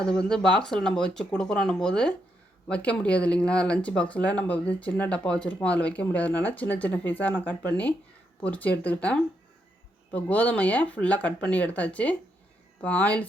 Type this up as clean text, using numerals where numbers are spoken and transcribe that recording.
அது வந்து பாக்ஸில் நம்ம வச்சு கொடுக்குறோன்னும் போது வைக்க முடியாது இல்லைங்களா? லஞ்ச் பாக்ஸில் நம்ம வந்து சின்ன டப்பா வச்சுருப்போம், அதில் வைக்க முடியாதனால சின்ன சின்ன பீஸாக நான் கட் பண்ணி பொரித்து எடுத்துக்கிட்டேன். இப்போ கோதுமையை ஃபுல்லாக கட் பண்ணி எடுத்தாச்சு. இப்போ ஆயில்.